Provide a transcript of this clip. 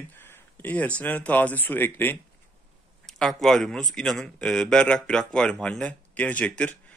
Gerisine taze su ekleyin. Akvaryumunuz inanın berrak bir akvaryum haline gelecektir.